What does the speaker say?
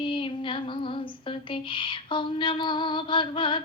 নমস্তুতে। ওম নমো ভগবতে।